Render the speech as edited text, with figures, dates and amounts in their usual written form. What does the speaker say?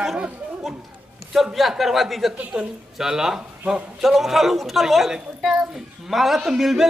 उठ, चल बियाह करवा दी जत तनी। चलो। हाँ चलो, उठा लो, उठा लो। माला तो मिलबे।